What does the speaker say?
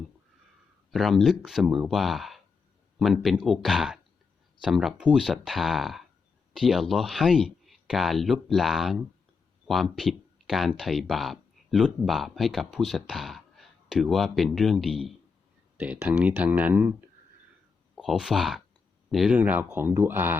รำลึกเสมอว่า มันเป็นโอกาส สำหรับผู้ศรัทธา ที่อัลลอฮ์ให้การลบล้าง ความผิดการไถ่บาปลดบาปให้กับผู้ศรัทธาถือว่าเป็นเรื่องดี แต่ทั้งนี้ทั้งนั้น ขอฝากในเรื่องราวของดุอา